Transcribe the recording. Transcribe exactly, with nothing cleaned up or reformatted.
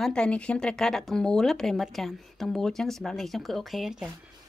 តែនេះខ្ញុំត្រូវការដាក់ទាំងមូលប្រិមិត្តចាទាំងមូលអញ្ចឹងសម្រាប់នេះខ្ញុំគឺ OK ចា។